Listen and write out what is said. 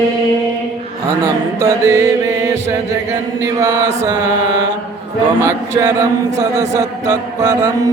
అనంతదేవేశ జగన్నివాస త్వమక్షరం సదసత్తత్పరం.